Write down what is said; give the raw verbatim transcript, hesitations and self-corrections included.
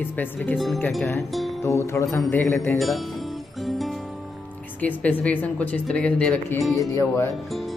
Specification क्या क्या है तो थोड़ा सा हम देख लेते हैं ज़रा। इसकी स्पेसिफिकेशन कुछ इस तरीके से दे रखी है, ये दिया हुआ है।